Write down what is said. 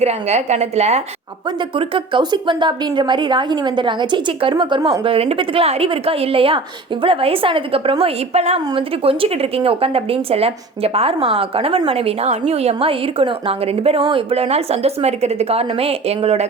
கணத்தில். அப்போ இந்த குறுக்க கௌசிக் வந்தா அப்படின்ற மாதிரி ராகினி வந்துடுறாங்க. சீ சீ கரும கரும, உங்கள் ரெண்டு பேத்துக்கெல்லாம் அறிவு இருக்கா இல்லையா? இவ்வளோ வயசானதுக்கு அப்புறமும் இப்போல்லாம் வந்துட்டு கொஞ்சிக்கிட்டு இருக்கீங்க உட்காந்து அப்படின்னு சொல்ல, இங்கே பாருமா, கணவன் மனைவினா அந்யூன்யமாக இருக்கணும். நாங்கள் ரெண்டு பேரும் இவ்வளோ நாள் சந்தோஷமா இருக்கிறது காரணமே எங்களோட